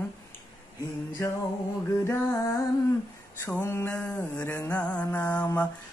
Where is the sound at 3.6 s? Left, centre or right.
Left.